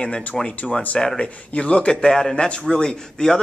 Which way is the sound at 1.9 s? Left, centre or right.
Centre.